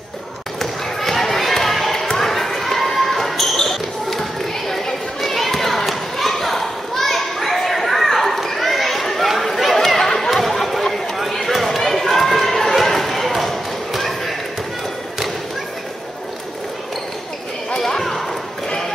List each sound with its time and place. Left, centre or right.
0.6 s basketball bounce: centre
5.3 s children playing: centre
9.4 s chatter: centre
10.3 s run: centre
17.7 s clip-clop: centre